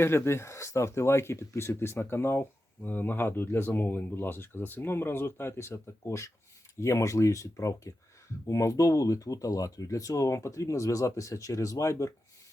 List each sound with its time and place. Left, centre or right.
0.0 s speech: left